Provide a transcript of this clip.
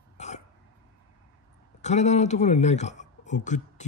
体のところに何か置くって。